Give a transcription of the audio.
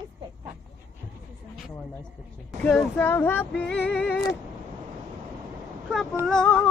Come on, nice picture. 'Cause I'm happy. Clap along.